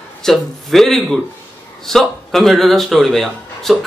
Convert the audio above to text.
It's very good. So coming to the story Bhaiya. So.